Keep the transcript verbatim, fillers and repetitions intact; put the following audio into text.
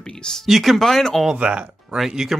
Beast. You combine all that, right? You